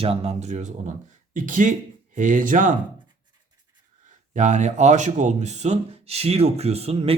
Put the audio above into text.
Canlandırıyoruz onun. İki, heyecan. Yani aşık olmuşsun, şiir okuyorsun,